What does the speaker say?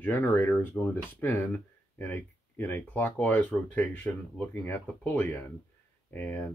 Generator is going to spin in a clockwise rotation looking at the pulley end, and